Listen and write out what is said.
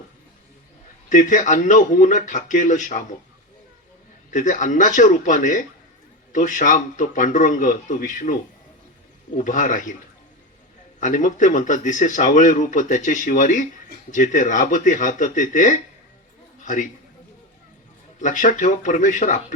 तेथे अन्न होऊन ठाकेल श्याम. तेथे अन्नाच्या रूपाने तो श्याम, तो पांडुरंग, तो विष्णू उभा राहील. आणि मग ते म्हणतात, दिसे सावळे रूप त्याचे शिवारी, जेथे राबते हात तेथे हरी. लक्षात ठेवा, परमेश्वर आपल्या.